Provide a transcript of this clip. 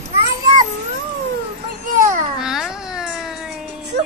Hi.